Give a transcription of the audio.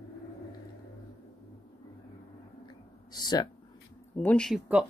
So once you've got